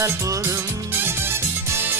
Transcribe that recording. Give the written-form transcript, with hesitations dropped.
போதும்.